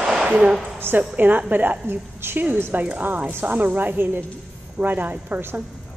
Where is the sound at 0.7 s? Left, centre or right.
Right.